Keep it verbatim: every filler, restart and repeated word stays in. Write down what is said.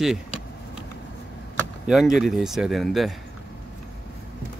연결이 돼 있어야 되는데.